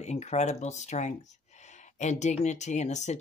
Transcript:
Incredible strength and dignity in a situation.